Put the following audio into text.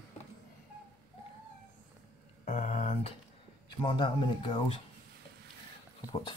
And just mind out a minute, girls. I've got to